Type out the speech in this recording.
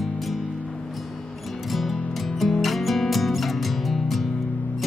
(no speech)